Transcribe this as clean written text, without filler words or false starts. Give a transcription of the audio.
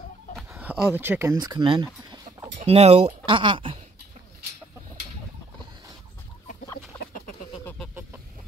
All the chickens come in. No, uh-uh.